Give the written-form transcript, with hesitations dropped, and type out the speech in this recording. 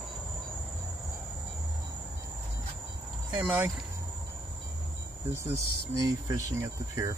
Hey Mike, this is me fishing at the pier.